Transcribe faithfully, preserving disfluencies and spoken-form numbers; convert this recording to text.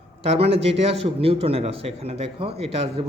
তার মানে যেটা আসুক নিউটনের আছে। এখানে দেখো, এটা আসবে।